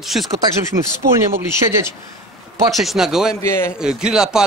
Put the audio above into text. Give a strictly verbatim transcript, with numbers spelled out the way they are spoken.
Wszystko tak, żebyśmy wspólnie mogli siedzieć, patrzeć na gołębie, grilla palić.